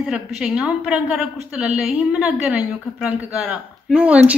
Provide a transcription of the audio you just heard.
ረብሸኝ። አሁን prank አደረኩሽ ትላለህ። ይህ ምን አገናኘው ከ prank ጋራ? No፣ አንቺ።